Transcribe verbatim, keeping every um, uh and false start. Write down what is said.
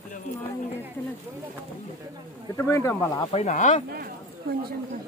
ఎట్టు పోయింటాం బాలా పైన? కొంచెం.